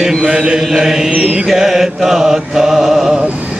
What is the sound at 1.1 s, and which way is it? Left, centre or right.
Music, right.